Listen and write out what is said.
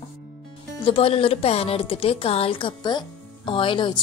ഇതുപോലുള്ളൊരു pan എടുത്തിട്ട് 1/4 cup oil ഒഴിച്ച്.